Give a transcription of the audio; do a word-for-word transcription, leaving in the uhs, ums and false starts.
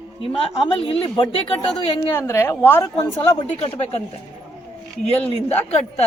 ಇಮ ಆಮೇಲೆ ಇಲ್ಲಿ ಬಡ್ಡಿ ಕಟ್ಟೋದು ಹೆಂಗೆ ಅಂದರೆ, ವಾರಕ್ಕೆ ಒಂದ್ಸಲ ಬಡ್ಡಿ ಕಟ್ಟಬೇಕಂತೆ. ಎಲ್ಲಿಂದ ಕಟ್ತಾರೆ?